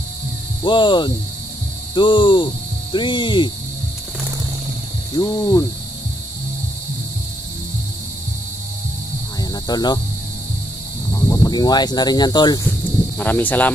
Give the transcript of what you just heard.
1, 2, 3. Yun. Ayan na tol, no? Maging wise na rin yan tol. Maraming salamat.